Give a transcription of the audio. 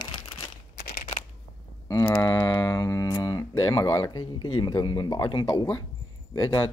Để mà gọi là cái gì mà thường mình bỏ trong tủ á, để cho.